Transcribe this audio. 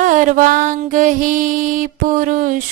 સર્વાંગહિ પુરુષ.